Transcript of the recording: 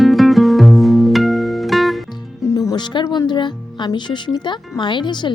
নমস্কার বন্ধুরা, আমি সুস্মিতা, মায়ের হেসেলে।